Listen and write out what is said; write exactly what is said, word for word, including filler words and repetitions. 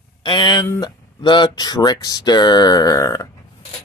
And the Trickster.